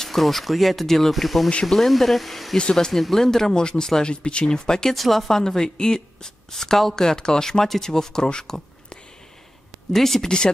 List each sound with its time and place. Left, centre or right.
0.0 s speech: centre
2.7 s speech: centre
3.5 s speech: left
4.1 s speech: left
4.5 s speech: left
4.9 s speech: centre
5.3 s speech: centre
6.5 s speech: centre
9.9 s speech: centre
10.2 s speech: left